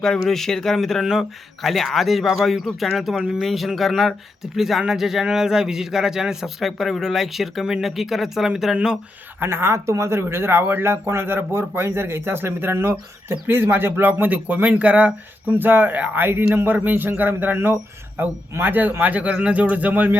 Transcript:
करा, video share करा मित्रांनो. खाली आदेश बाबा यूट्यूब चॅनल तुम्हाला मी मेन्शन करणार, तर प्लीज अण्णाच्या चॅनलला जा, व्हिजिट करा, चॅनल सबस्क्राईब करा, video like, share, comment नक्की करत चला मित्रांनो. आणि हा तुम्हाला जर व्हिडिओ जर आवडला, कोणाला जर बोर पॉईंट जर घ्यायचा असला मित्रांनो, तर प्लीज माझ्या ब्लॉगमध्ये कमेंट करा, तुमचा ID number mention करा मित्रांनो. माझ्याकडनं जेवढं जमल मी.